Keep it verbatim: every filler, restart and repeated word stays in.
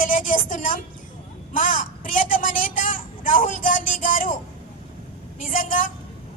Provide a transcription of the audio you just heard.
తెలియజేస్తున్నాం. మా ప్రియతమ నేత రాహుల్ గాంధీ గారు నిజంగా.